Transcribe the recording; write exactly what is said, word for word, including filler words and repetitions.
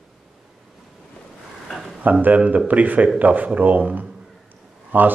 And then the prefect of Rome asked.